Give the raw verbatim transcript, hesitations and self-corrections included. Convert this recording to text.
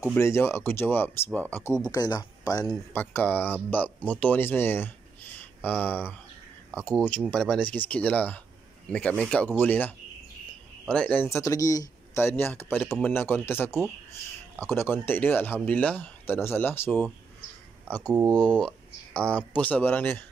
Aku boleh jawab, aku jawab. Sebab aku bukanlah pan, pakar bab motor ni sebenarnya. Uh, Aku cuma pandai-pandai sikit-sikit je lah. Make up-make up aku boleh lah. Alright, dan satu lagi, tahniah kepada pemenang kontes aku. Aku dah contact dia, alhamdulillah, tak ada masalah. So aku uh, post lah barang dia.